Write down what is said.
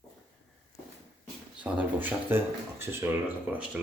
Sanitar qovşaqdır, aksesuarlar da quraşdırılıb.